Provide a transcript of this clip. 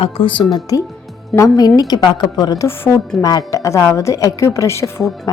அக்கு சுமதி. நம்ம இன்னைக்கு பார்க்க போகிறது ஃபுட் மேட், அதாவது அக்யூப்ரெஷர் ஃபுட்.